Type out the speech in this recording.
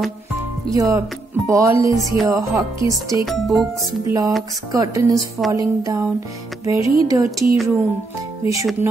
Your ball is here, hockey stick, books, blocks, curtain is falling down. Very dirty room. We should not.